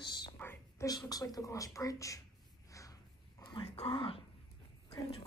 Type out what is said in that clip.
Wait, this looks like the glass bridge. Oh my god.